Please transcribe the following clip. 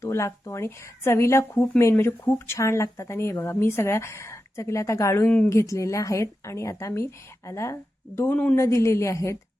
तो लागतो आणि चवीला खूप मेन म्हणजे खूप छान लागतात. आणि हे बघा, मी सगळ्या चकल्या आता गाळून घेतलेल्या आहेत आणि आता मी याला 2 ऊन दिलेली आहेत.